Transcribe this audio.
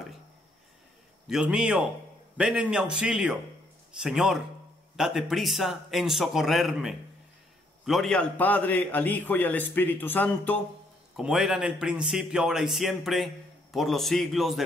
Dios mío, ven en mi auxilio. Señor, date prisa en socorrerme. Gloria al Padre, al Hijo y al Espíritu Santo, como era en el principio, ahora y siempre, por los siglos de